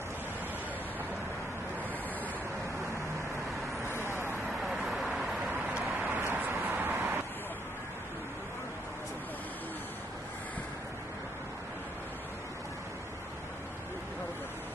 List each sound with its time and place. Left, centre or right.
4.0 s vehicle: right
4.6 s vehicle: centre
5.9 s vehicle: right